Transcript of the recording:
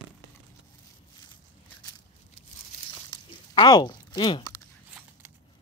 Ow, damn.